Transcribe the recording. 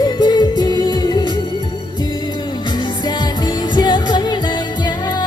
嘟嘟嘟，一下你就回来呀。